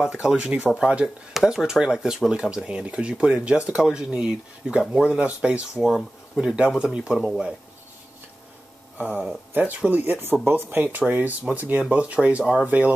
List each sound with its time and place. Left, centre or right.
0.0 s speech: centre
8.9 s speech: right